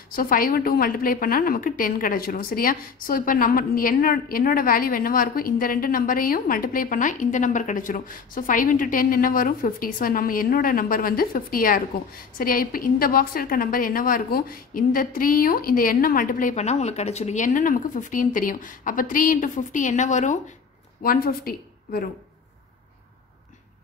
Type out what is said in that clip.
So 5 2 multiply பண்ணால் நமக்கு 10 கிடச்சிரும். சரியா? ஸோ இப்போ நம்ம என்னோட வேல்யூ என்னவா இருக்கும்? இந்த ரெண்டு நம்பரையும் மல்டிப்ளை பண்ணால் இந்த நம்பர் கிடச்சிரும். ஸோ 5 இன்ட்டு 10 என்ன வரும்? 50. ஸோ நம்ம என்னோட நம்பர் வந்து 50ஆக இருக்கும். சரியா? இப்போ இந்த பாக்ஸில் இருக்க நம்பர் என்னவா இருக்கும்? இந்த 3யும் இந்த எண்ணை மல்டிப்ளை பண்ணால் உங்களுக்கு கிடச்சிரும். என்ன நமக்கு 15 தெரியும். அப்போ 3 இன்ட்டு 50 என்ன வரும்? 150 வரும்.